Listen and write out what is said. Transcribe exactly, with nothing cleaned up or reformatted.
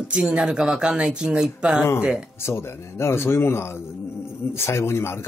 っちになるかわかんない菌がいっぱいあって。うん、そうだよね。だからそういうものは細胞にもある。